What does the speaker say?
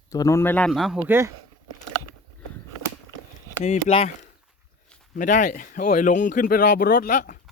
ตัวนู้นไม่ลั่นเอ้าโอเค ไม่มีปลา ไม่ได้ โอ้ยลงขึ้นไปรอบนรถแล้ว